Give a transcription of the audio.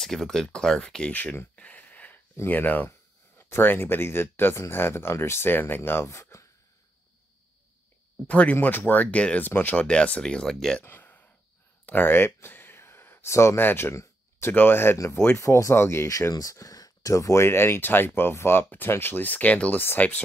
To give a good clarification, you know, for anybody that doesn't have an understanding of pretty much where I get as much audacity as I get. Alright? So imagine, to go ahead and avoid false allegations, to avoid any type of potentially scandalous type